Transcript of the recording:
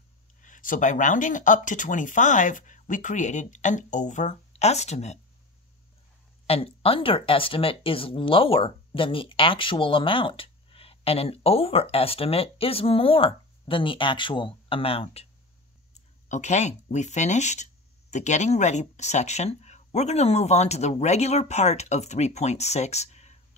So by rounding up to 25, we created an overestimate. An underestimate is lower than the actual amount, and an overestimate is more than the actual amount. Okay, we finished the getting ready section. We're going to move on to the regular part of 3.6.